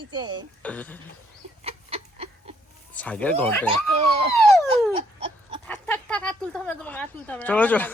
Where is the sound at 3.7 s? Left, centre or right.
Centre.